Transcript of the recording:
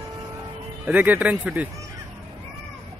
देखिए ट्रेन छूटी।